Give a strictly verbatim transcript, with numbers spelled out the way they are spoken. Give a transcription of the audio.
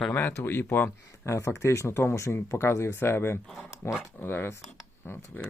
Амперметру і по е, фактично тому, що він показує в себе. От зараз. От ви.